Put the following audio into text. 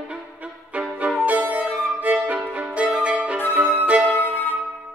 (no speech)